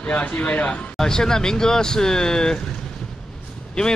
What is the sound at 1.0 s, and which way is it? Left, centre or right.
Speech, centre.